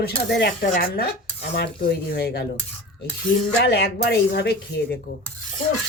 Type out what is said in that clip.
স্বাদের একটা রান্না আমার তৈরি হয়ে গেল। এই শিম ডাল একবার এইভাবে খেয়ে দেখো, খুব।